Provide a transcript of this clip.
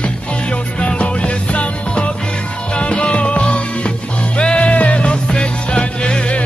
I ostalo je samo grkavo belo sećanje.